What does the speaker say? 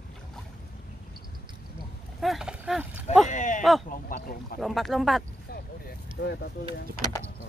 Oh, lompat, lompat. Lompat, lompat.